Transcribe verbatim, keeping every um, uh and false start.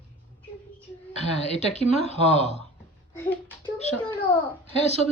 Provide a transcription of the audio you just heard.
হ্যাঁ, এটা কি মা? হ। হ্যাঁ, ছবি।